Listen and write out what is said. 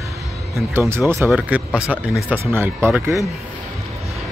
Entonces vamos a ver qué pasa en esta zona del parque.